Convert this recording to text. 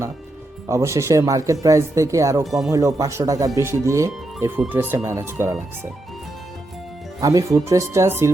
না। অবশেষে market price থেকে আরও কম হলেও 500 টাকা বেশি দিয়ে এই ফুটরেস্টটা ম্যানেজ করা লাগছে। আমি ফুটরেস্টটা।